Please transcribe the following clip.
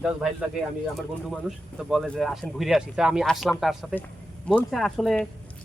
ভাই লাগে, আমি আমার বন্ধু মানুষ, তো বলে যে আসেন ঘুরে আসি। তো আমি আসলাম তার সাথে। মন চায় আসলে।